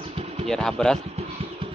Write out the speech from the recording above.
ये रहा ब्रश।